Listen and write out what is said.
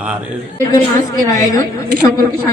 আর এর জন্য আজকের আয়োজন। আমি সকলকে।